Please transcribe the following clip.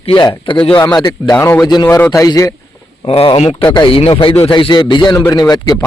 ક્યાં તો કે જો આમાં એક દાણો વજનવાળો થાય છે, અમુક ટકા એનો ફાયદો થાય છે. બીજા નંબરની વાત કે.